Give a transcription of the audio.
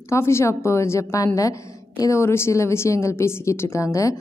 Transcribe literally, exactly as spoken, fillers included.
Coffee shop ஜப்பானில் ஏதோ ஒரு சில விஷயங்கள் பேசிக்கிட்டு இருக்காங்க.